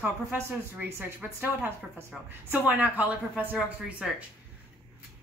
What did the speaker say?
Called Professor's Research, but still it has Professor Oak. So why not call it Professor Oak's Research?